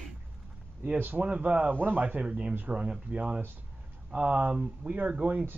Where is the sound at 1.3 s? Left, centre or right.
Right.